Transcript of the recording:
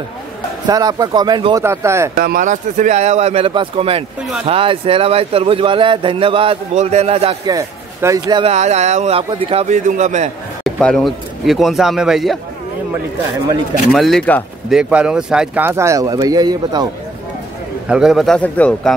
Sir आपका comment बहुत आता है, महाराष्ट्र से भी आया हुआ है मेरे पास कमेंट। हाँ सेरा भाई तरबूज वाले, धन्यवाद बोल देना जाके, तो इसलिए मैं आज आया हूँ, आपको दिखा भी दूंगा। मैं देख पा रहा हूँ ये कौन सा आम है भैया? ये मल्लिका है, मल्लिका। मल्लिका देख पा रहा हूँ। साइज कहाँ से आया हुआ है भैया ये बताओ, हल्का से बता सकते हो कहाँ?